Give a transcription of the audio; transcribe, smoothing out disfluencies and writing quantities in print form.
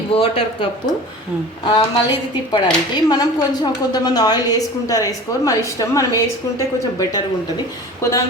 Water cup, మళ్ళీ ఇది తిప్పడానికి మనం కొంచెం, కొంతమంది ఆయిల్ వేసుకుంటారు, వేసుకోరు, మన ఇష్టం. మనం వేసుకుంటే కొంచెం బెటర్గా ఉంటుంది. కొంతమంది.